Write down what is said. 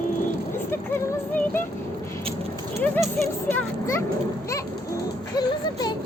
Üstü kırmızıydı. Yüzü simsiyahtı ve kırmızı.